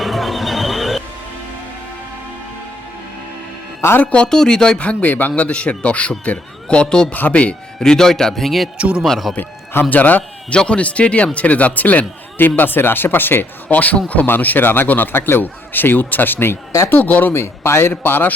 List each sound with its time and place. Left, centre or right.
0.0 s music: centre
3.8 s a man's voice: left
4.0 s speech: left
4.3 s speech: centre
7.1 s speech: left
7.8 s speech: centre
9.3 s speech: left
10.5 s a man's voice: centre
17.3 s a man's voice: left
17.9 s a man's voice: left